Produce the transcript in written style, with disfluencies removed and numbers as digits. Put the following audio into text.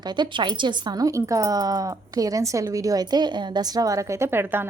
అయితే ట్రై చేస్తాను. ఇంకా clearance sale video అయితే దసరా వరకు అయితే పెడతాను.